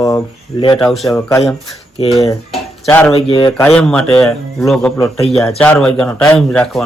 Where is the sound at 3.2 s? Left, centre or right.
Centre.